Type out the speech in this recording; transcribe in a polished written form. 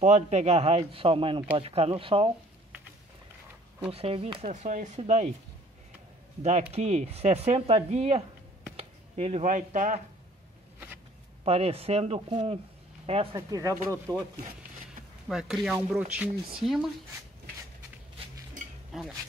Pode pegar raio de sol, mas não pode ficar no sol. O serviço é só esse daí. Daqui 60 dias ele vai estar parecendo com essa que já brotou aqui. Vai criar um brotinho em cima. Olha lá.